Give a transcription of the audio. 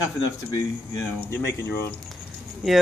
Tough enough to be, you know. You're making your own. Yeah.